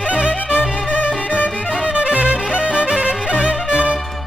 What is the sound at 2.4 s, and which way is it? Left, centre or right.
Music, right.